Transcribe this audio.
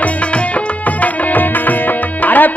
अरे।